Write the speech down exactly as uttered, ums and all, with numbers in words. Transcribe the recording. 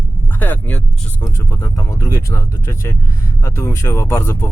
A jak nie, czy skończę potem tam o drugiej, czy nawet do trzeciej, a to bym się chyba bardzo powoli.